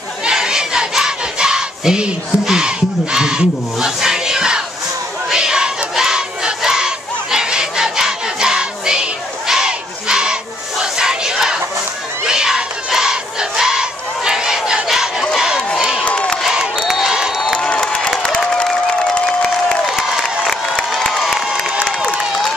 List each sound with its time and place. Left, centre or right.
0.2 s crowd: centre
10.8 s battle cry: centre
15.3 s crowd: centre
16.0 s crowd: centre
16.8 s a sound: centre
17.6 s crowd: centre
20.4 s crowd: centre
21.2 s crowd: centre